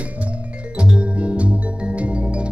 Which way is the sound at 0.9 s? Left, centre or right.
Right.